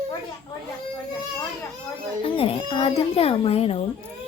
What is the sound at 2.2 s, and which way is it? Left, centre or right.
A child's voice, left.